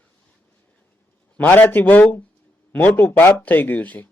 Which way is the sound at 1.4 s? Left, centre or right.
Left.